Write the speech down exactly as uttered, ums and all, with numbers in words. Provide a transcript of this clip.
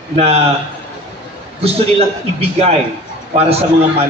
Na gusto nilang ibigay para sa mga.